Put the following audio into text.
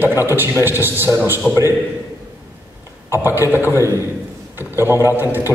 Tak natočíme ještě scénu s obry. A pak je takovej, tak já mám rád ten titul.